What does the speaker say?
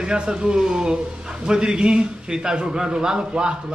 Presença do Rodriguinho, que ele tá jogando lá no quarto.